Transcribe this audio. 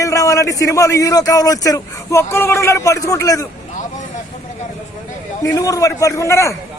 రావాలంటే సినిమాలు హీరో కావాలి వచ్చారు. ఒక్కరు కూడా నన్ను పట్టించుకోవట్లేదు. నిన్ను కూడా వాడు పట్టుకున్నారా?